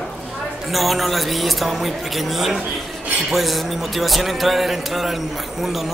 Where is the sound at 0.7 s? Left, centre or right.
Centre.